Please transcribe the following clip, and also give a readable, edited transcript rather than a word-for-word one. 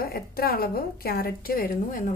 എത്ര അളവ് ക്യാരറ്റ് വരുന്നു.